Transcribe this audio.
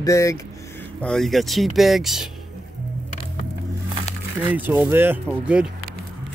Bag. You got seat bags. Okay, it's all there, all good.